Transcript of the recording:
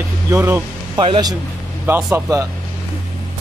Yorum paylaşın WhatsApp'ta.